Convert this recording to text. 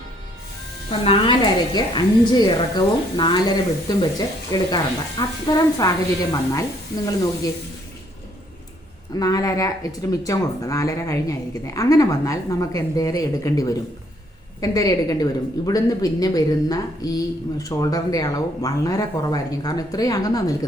അപ്പം 4.5-ക്ക് 5 ഇറക്കവും 4.5 വിട്ടും വെച്ച് എടുക്കാറുണ്ട്. അത്തരം സാഹചര്യം വന്നാൽ നിങ്ങൾ നോക്കിക്കേ, 4.5 ഇച്ചിരി മിച്ചം കൂടുണ്ട്, 4.5 കഴിഞ്ഞായിരിക്കുന്നത്. അങ്ങനെ വന്നാൽ നമുക്ക് എന്തേരെ എടുക്കേണ്ടി വരും? എന്തേരെ എടുക്കേണ്ടി വരും? ഇവിടുന്ന് പിന്നെ വരുന്ന ഈ ഷോൾഡറിന്റെ അളവ് വളരെ കുറവായിരിക്കും. കാരണം ഇത്രയും അകന്നാണ് നിൽക്കുന്നത്.